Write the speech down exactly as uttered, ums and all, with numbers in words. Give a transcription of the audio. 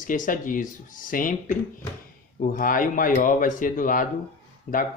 Esqueça disso. Sempre o raio maior vai ser do lado da